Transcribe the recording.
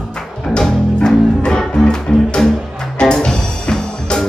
(no speech)